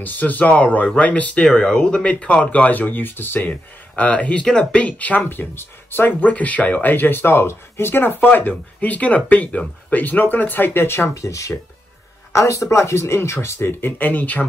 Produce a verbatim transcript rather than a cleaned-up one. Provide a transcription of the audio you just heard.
Cesaro, Rey Mysterio, all the mid-card guys you're used to seeing. Uh, he's gonna beat champions. Say Ricochet or A J Styles. He's gonna fight them. He's gonna beat them. But he's not gonna take their championship. Aleister Black isn't interested in any championship.